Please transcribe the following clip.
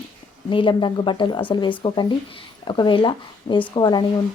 నీలం రంగు బట్టలు అసలు వేసుకోకండి. ఒకవేళ వేసుకోవాలని.